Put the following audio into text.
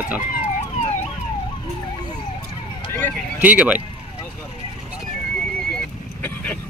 ठीक है भाई।